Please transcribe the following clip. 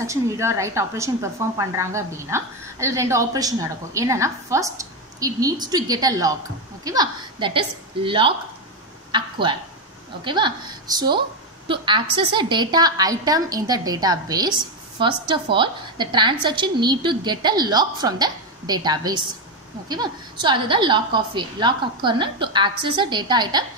Read or write operation perform பண்ணுறாங்க அப்படின்னா அதில் ரெண்டு operation நடக்கும். என்னன்னா, first it needs to get a lock, ஓகேவா? That is lock acquire, ஓகேவா? So to access a data item in the database, first of all the transaction need to get a lock from the database, ஓகேவா? So அதுதான் lock of A. Lock அக்வர்னா to access a data item.